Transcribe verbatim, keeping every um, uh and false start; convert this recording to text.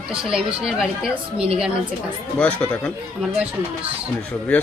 একটা সেলাই মেশিনের বাড়িতে মিনি গার্মেন্টসের কাজ করি। বয়স কত এখন? আমার বয়স উনিশ। উনিশ। বিয়ে।